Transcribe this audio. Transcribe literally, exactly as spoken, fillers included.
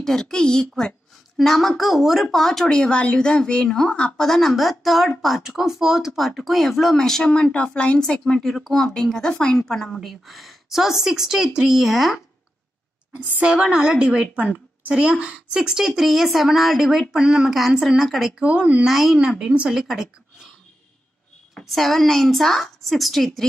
மீட்டருக்கு ஈக்குவல். நமக்கு ஒரு பார்ட்டுடைய வேல்யூ தான் வேணும். அப்போ தான் நம்ம தேர்ட் பார்ட்டுக்கும் ஃபோர்த் பார்ட்டுக்கும் எவ்வளோ measurement of line segment இருக்கும் அப்படிங்கிறத ஃபைண்ட் பண்ண முடியும். ஸோ சிக்ஸ்டி த்ரீயை செவனால் டிவைட் பண்ணுறோம், சரியா? சிக்ஸ்டி த்ரீயை செவனால் டிவைட் பண்ண நமக்கு ஆன்சர் என்ன கிடைக்கும்? நைன் அப்படின்னு சொல்லி கிடைக்கும். Seven நைன்ஸா sixty three.